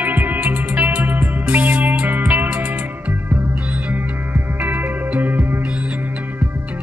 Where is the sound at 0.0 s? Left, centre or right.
Right.